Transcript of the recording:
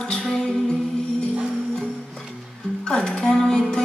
Trees. What can we do?